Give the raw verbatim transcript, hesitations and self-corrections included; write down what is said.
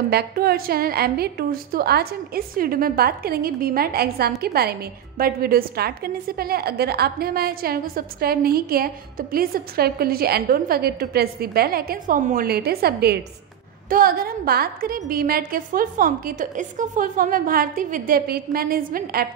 Back to our channel M B A Tours. तो आज हम इस वीडियो में बात करेंगे बीमैट एग्जाम के बारे में। But video start करने से पहले अगर आपने हमारे चैनल को सब्सक्राइब नहीं किया है तो प्लीज़ सब्सक्राइब कर लीजिए and don't forget to press the bell icon for more latest updates. तो अगर हम बात करें बीमैट के फुल फॉर्म की, तो इसका फुल फॉर्म है भारतीय विद्यापीठ मैनेजमेंट।